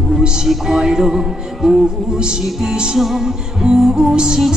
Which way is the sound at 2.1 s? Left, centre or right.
Right.